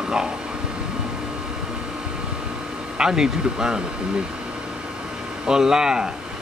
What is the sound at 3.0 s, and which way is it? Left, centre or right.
Speech, centre.